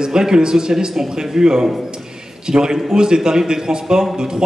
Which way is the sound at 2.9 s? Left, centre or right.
Right.